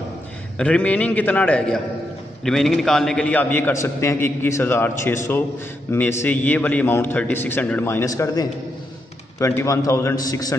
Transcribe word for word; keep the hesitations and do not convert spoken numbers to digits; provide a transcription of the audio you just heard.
Remaining कितना रह गया? रिमेनिंग निकालने के लिए आप ये कर सकते हैं कि इक्कीस हज़ार छः सौ में से ये वाली amount thirty six hundred minus कर दें, twenty one thousand six.